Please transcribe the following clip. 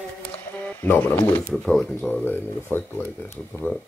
No, but I'm rooting for the Pelicans all day, nigga. Fuck the Lakers. What the fuck?